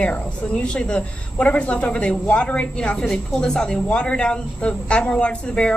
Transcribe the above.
Barrel. So usually the whatever's left over, they water it. After they pull this out, they water down add more water to the barrel.